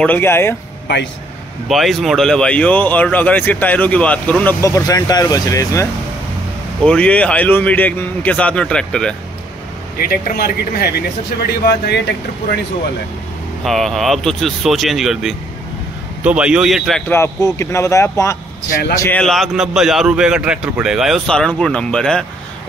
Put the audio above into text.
Model क्या है? 22 model है भाइयों। और अगर इसके टायरों की बात करूँ, 90% टायर बच रहे हैं इसमें। और ये high low media के साथ में ट्रैक्टर है। ये ट्रैक्टर मार्केट में है भी नहीं, सबसे बड़ी बात है ये ट्रैक्टर पुरानी सो वाला है। हाँ, अब तो सो चेंज कर दी। तो भाइयों ये ट्रैक्टर आपको कितना बताया, 6,90,000 रुपये का ट्रैक्टर पड़ेगा। ये सहारनपुर नंबर है।